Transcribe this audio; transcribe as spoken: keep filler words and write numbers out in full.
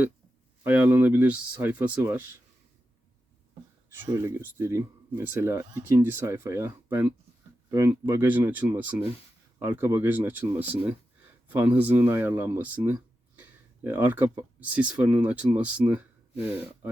Ayarlanabilir sayfası var. Şöyle göstereyim. Mesela ikinci sayfaya ben ön bagajın açılmasını, arka bagajın açılmasını, fan hızının ayarlanmasını, arka sis farının açılmasını.